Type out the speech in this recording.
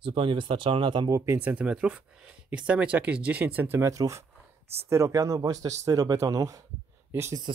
Zupełnie wystarczalna, tam było 5 cm. I chcę mieć jakieś 10 cm styropianu bądź też styrobetonu. Jeśli